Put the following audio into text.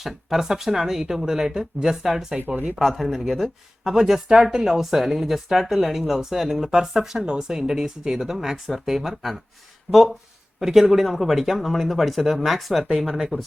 Perception ആണ് ഏറ്റവും കൂടുതലായിട്ട് ജെസ്റ്റാൾട്ട് സൈക്കോളജി പ്രാധാന്യം നൽകിയത്. അപ്പോൾ ജെസ്റ്റാൾട്ട് ലോസ് അല്ലെങ്കിൽ gestalt learning loss അല്ലെങ്കിൽ perception loss introduce ചെയ്തതും മാക്സ് വെർത്തൈമർ ആണ്. അപ്പോൾ ഒരിക്കൽ കൂടി നമുക്ക് പഠിക്കാം. നമ്മൾ ഇന്ന് പഠിച്ചത് മാക്സ് വെർത്തൈമറിനെ കുറിച്ച്.